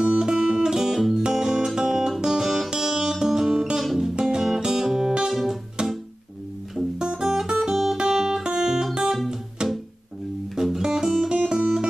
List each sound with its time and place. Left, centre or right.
0.0 s music: centre
5.3 s guitar: centre
5.8 s music: centre
7.0 s music: centre
8.9 s guitar: centre
10.5 s music: centre
11.5 s guitar: centre